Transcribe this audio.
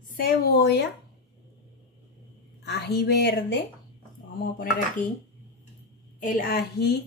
Cebolla, ají verde, lo vamos a poner aquí, el ají.